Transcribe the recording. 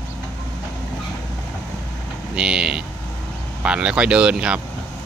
นี่ ปั่นแล้วค่อยเดินครับ